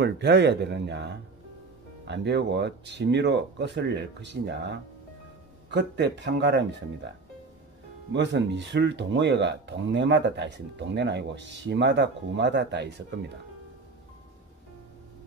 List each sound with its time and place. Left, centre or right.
0.0 s speech: right
8.1 s speech: right